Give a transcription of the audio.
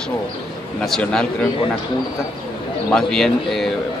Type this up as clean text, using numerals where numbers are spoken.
Nacional, creo, en Conaculta, más bien.